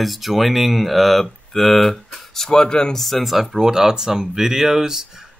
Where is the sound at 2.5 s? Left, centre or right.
Left.